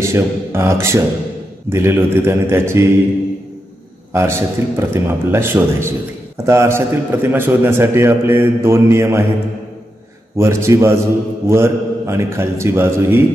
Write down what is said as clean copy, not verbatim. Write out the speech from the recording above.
अक्षर दिलेले होते आणि त्याची आरशातील प्रतिमा आपल्याला शोधायची होती. आता आरशातील प्रतिमा शोधण्यासाठी आपले दोन नियम आहेत. वरची बाजू वर आणि खालची बाजू ही.